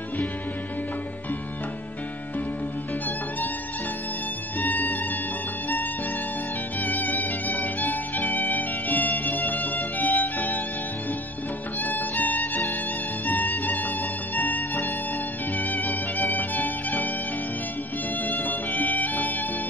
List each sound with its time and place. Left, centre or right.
4.6 s music: left
6.8 s music: left
11.8 s music: left
18.2 s music: left